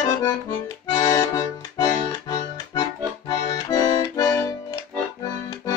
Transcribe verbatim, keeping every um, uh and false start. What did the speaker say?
(no speech)